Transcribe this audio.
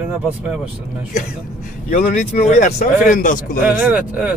Frene basmaya başladım ben şu anda. Yolun ritmine uyarsan freni de az kullanırsın. Evet.